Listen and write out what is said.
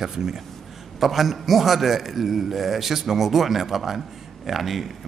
طبعا مو هذا شو اسمه موضوعنا طبعا يعني.